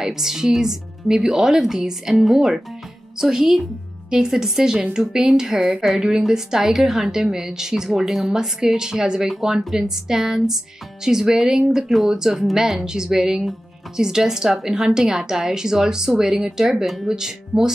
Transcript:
She's maybe all of these and more. So he takes the decision to paint her during this tiger hunt image. She's holding a musket, she has a very confident stance, she's wearing the clothes of men, she's dressed up in hunting attire, she's also wearing a turban, which most